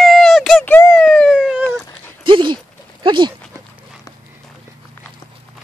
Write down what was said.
Good girl. Do it again. Go again.